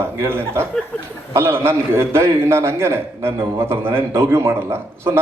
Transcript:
ಹಂಗೆ ಹೇಳ್ದೆ ಅಂತ. ಅಲ್ಲಲ್ಲ, ನಾನು ಹಂಗೇನೆ, ನಾನು ಮಾತ್ರ ನಾನೇನು ಡೌಗ್ಯೂ ಮಾಡಲ್ಲ. ಸೊ.